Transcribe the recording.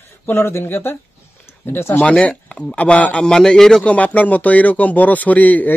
15 দিন গেতে। মানে আবার মানে এইরকম আপনার মতো এইরকম বড় ছড়ি।